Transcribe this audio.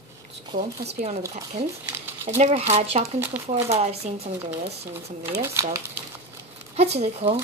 It's cool. Must be one of the Petkins. I've never had Shopkins before, but I've seen some of their lists and some videos, so that's really cool.